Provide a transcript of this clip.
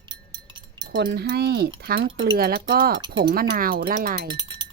คนให้ทั้งเกลือแล้วก็ผงมะนาวละลาย